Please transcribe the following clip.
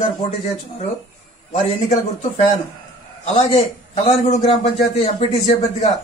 గారు పోటీ చేస్తున్నారు. వారి ఎన్నికల గుర్తు ఫ్యాన్. అలాగే కల్లానిగూడెం గ్రామ పంచాయతీ ఎంపీటీసీ అభ్యర్థిగా